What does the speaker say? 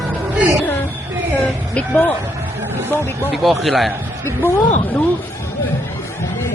บิ๊กโบ บิ๊กโบบิ๊กโบ บิ๊กโบคืออะไรอ่ะ บิ๊กโบดู